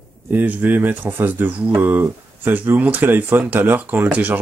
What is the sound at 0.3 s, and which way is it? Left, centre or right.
Speech, right.